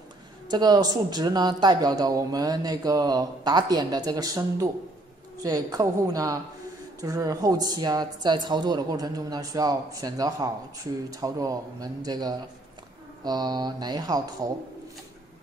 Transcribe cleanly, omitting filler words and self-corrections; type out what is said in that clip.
这个数值呢，代表着我们那个打点的这个深度，所以客户呢，就是后期啊，在操作的过程中呢，需要选择好去操作我们这个哪一号头。